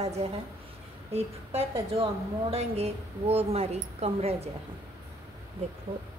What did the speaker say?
आ जाए है। इब पे तो जो हम मोड़ेंगे वो हमारी कम रह जाए है। देखो।